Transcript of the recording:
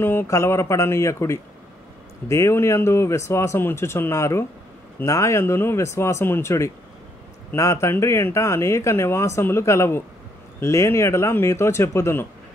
కలవరపడనీయకుడి. దేవుని యందు విశ్వాసముంచుచున్నారు, నా యందును విశ్వాసముంచుడి. నా తండ్రి ఎంట అనేక నివాసములు కలవు, లేని ఎడల మీతో చెప్పుదును.